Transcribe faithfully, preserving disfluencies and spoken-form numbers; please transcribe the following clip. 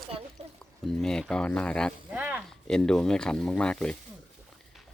คุณแม่ก็น่ารัก เอ็นดูแม่ขันมาก ๆ เลย